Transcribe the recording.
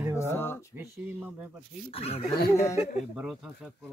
Vishima be pathi. Barotha sa.